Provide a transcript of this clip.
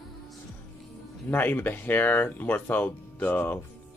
Not even the hair, more so the